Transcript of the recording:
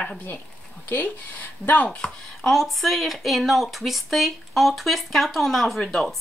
Bien. OK? Donc, on tire et non twister. On twiste quand on en veut d'autres.